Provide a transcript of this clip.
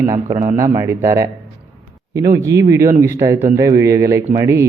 ನಾಮಕರಣವನ್ನು ಮಾಡಿದ್ದಾರೆ. ಇನ್ನು ಈ ವಿಡಿಯೋ ನಿಮ್ಗೆ ಇಷ್ಟ ಆಯಿತು ಅಂದರೆ ವಿಡಿಯೋಗೆ ಲೈಕ್ ಮಾಡಿ.